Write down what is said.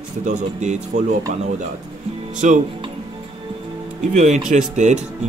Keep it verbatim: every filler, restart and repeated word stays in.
status updates, follow up and all that. So if you're interested in